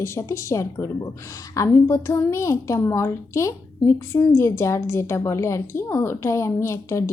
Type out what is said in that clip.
সাথে শেয়ার করব। আমি প্রথমে একটা মল্টে মিক্সিং যে জার যেটা বলে আর কি, ওটাই আমি একটা।